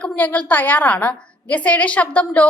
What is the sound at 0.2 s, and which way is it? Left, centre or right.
A woman's voice, left.